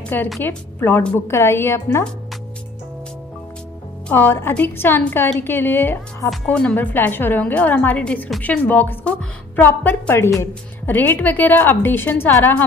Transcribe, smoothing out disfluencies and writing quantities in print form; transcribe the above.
करके plot book कराइए अपना। और अधिक जानकारी के लिए आपको नंबर फ्लैश हो रहे होंगे और हमारे डिस्क्रिप्शन बॉक्स को प्रॉपर पढ़िए। रेट वगैरह अपडेशन सारा।